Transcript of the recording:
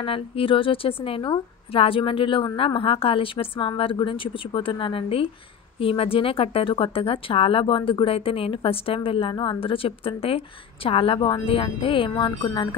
ఈరోజు వచ్చేసి నేను రాజమండ్రిలో ఉన్న మహాకాళేశ్వర స్వామివారి గుడిని చూపించబోతున్నానండి. ఈ మధ్యనే కట్టారు కొత్తగా, చాలా బాగుంది గుడి అయితే. నేను ఫస్ట్ టైం వెళ్ళాను. అందరూ చెప్తుంటే చాలా బాగుంది అంటే ఏమో అనుకున్నాను.